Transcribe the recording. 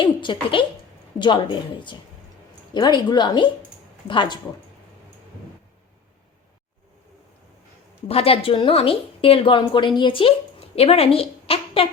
উচ্ছের থেকেই জল বের হয়েছে। এবার এগুলো আমি ভাজবো। ভাজার জন্য আমি তেল গরম করে নিয়েছি। এবার আমি একটা